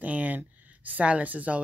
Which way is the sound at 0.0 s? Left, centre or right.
Right.